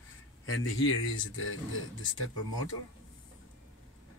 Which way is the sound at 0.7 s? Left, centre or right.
Left.